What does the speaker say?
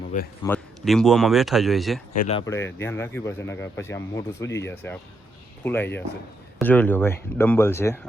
હવે લીંબુઆમાં બેઠા જ હોય છે, એટલે આપણે ધ્યાન રાખવી પડશે, નકર પછી આમ મોઢું સૂજી જશે, આખું ફૂલાઈ જશે. જોઈ લ્યો ભાઈ, ડમ્બલ છે.